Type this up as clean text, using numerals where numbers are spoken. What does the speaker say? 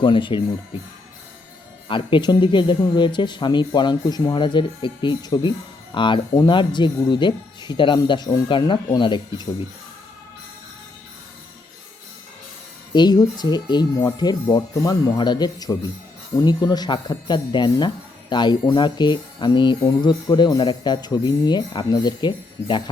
গণেশের মূর্তি। আর পেছন দিকে দেখুন রয়েছে স্বামী পরাঙ্কুশ মহারাজের একটি ছবি, আর ওনার যে গুরুদেব সীতারাম দাস ওঙ্কারনাথ, ওনার একটি ছবি। এই হচ্ছে এই মঠের বর্তমান মহারাজের ছবি। উনি কোনো সাক্ষাৎকার দেন না, তাই ওনাকে আমি অনুরোধ করে ওনার একটা ছবি নিয়ে আপনাদেরকে দেখা।